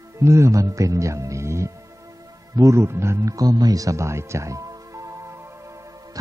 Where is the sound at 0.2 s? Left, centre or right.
Right.